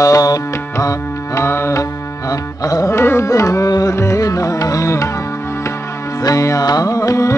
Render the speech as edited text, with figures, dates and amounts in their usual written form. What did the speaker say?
बोले ना सैया।